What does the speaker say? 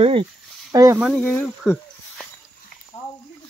Aya, mani ke phu.